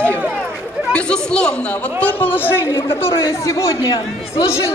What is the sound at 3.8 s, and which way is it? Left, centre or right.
Speech, left.